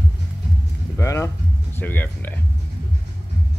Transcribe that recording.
The burner, so we go from there.